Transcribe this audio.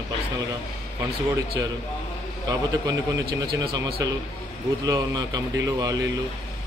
పర్సనల్గా ఫండ్స్ కూడా ఇచ్చారు. కాకపోతే కొన్ని కొన్ని చిన్న చిన్న సమస్యలు బూత్లో ఉన్న కమిటీలు వాళ్ళు.